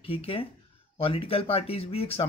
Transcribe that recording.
ठीक है, political parties भी एक।